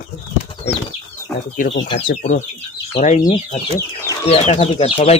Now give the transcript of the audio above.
এই যে দেখো কীরকম খাচ্ছে, পুরো সরাই নিয়ে খাচ্ছে। তুই একা খাবি কেন? সবাই।